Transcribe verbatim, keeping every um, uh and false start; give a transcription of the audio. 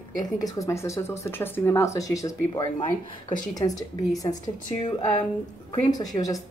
I think it's because my sister's also testing them out, so she's just be borrowing mine because she tends to be sensitive to um, cream, so she was just